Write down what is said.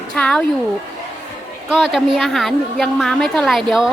เช้าอยู่ ก็จะมีอาหารยังมาไม่เท่าไหร่เดี๋ยว